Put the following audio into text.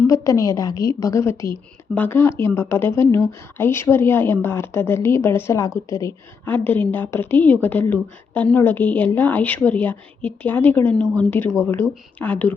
ಒಂಬತ್ತನೆಯದಾಗಿ ಭಗವತಿ. ಭಗ ಎಂಬ ಪದವನ್ನು ಐಶ್ವರ್ಯ ಎಂಬ ಅರ್ಥದಲ್ಲಿ ಬಳಸಲಾಗುತ್ತದೆ. ಆದ್ದರಿಂದ ಪ್ರತಿ ಯುಗದಲ್ಲೂ ತನ್ನೊಳಗೆ ಎಲ್ಲ ಐಶ್ವರ್ಯ ಇತ್ಯಾದಿಗಳನ್ನು ಹೊಂದಿರುವವಳು ಆ ದುರ್ಗೆ.